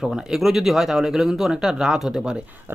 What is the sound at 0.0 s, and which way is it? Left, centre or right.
Speech, centre.